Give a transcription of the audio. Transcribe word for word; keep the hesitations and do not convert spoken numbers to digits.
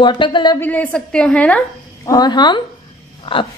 Water colour भी ले सकते हो, है ना। और हम अब।